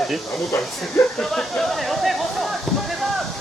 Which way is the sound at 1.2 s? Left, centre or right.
Centre.